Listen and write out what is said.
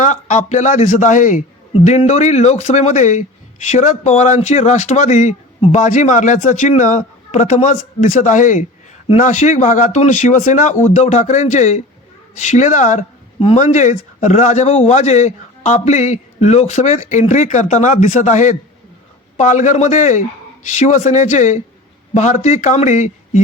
आपल्याला दिसत आहे. दिंडोरी लोकसभेमध्ये शरद पवारांची राष्ट्रवादी बाजी मारल्याचं चिन्ह प्रथमच दिसत आहे. नाशिक भागातून शिवसेना उद्धव ठाकरेंचे शिलेदार म्हणजेच राजाभाऊ वाजे आपली लोकसभेत एंट्री करताना दिसत आहेत. पालघरमध्ये शिवसेनेचे भारती कांबडी.